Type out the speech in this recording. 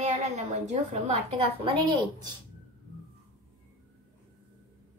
Lemon juice ரொம்ப அட்டகாசமாக ready ஆயிடுச்சு.